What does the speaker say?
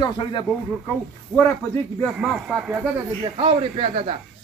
یو سړي له به ووټ ورکوو. وره په دې کې بیا زما او ستا پیاده ده، د دې خاورې پیاده ده.